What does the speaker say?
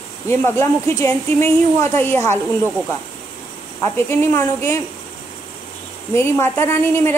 ये बगलामुखी जयंती में ही हुआ था ये हाल उन लोगों का। आप यकीन नहीं मानोगे, मेरी माता रानी ने मेरा।